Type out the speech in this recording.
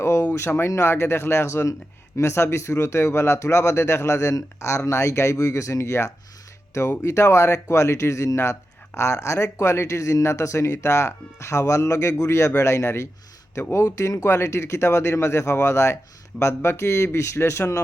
অউ সামান্য আগে দেখলা একজন মেসাবি সুরতে উবালা, থুড়া বাদে দেখলা যেন আর নাই, গাইব অইগেছইন গিয়া। তো ইটাও আরেক কোয়ালিটির জিন্নাত। আর আরেক কোয়ালিটির জিন্নাত আছইন, ইতা হাওয়ার লগে ঘুরিয়া বেড়াইন আরি। তো অউ তিন কোয়ালিটির কিতাবাদির মাঝে পাওয়া যায়। বাদবাকি বিশ্লেষণ।